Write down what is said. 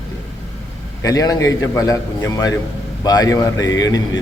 കല്യാണം കഴിച്ച പല കുഞ്ഞന്മാരും ഭാര്യമാരുടെ ഏണിന്.